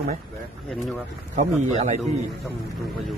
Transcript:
ไหม เห็นอยู่ครับ เขามีอะไรที่ ต้องดูไปอยู่